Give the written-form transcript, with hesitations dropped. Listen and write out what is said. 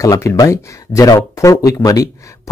खालामफिनबाय, जेराव 4 उइक मानि।